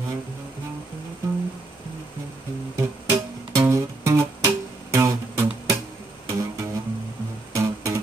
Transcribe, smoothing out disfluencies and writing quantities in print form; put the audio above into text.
(no speech)